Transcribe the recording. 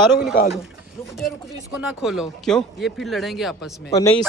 को निकाल दो। रुक जाओ, रुक जाओ, इसको ना खोलो। क्यों? ये फिर लड़ेंगे आपस में। और नहीं।